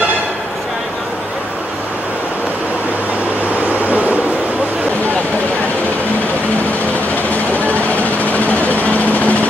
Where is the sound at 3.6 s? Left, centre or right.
Right.